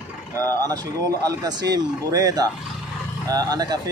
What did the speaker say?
أنا شغل القصيم بريدة. أنا كافي.